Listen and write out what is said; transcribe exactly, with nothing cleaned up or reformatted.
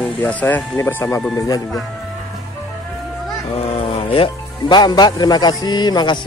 Biasa ya, ini bersama Bu Milnya juga. Uh, ya, Mbak, Mbak, terima kasih, makasih.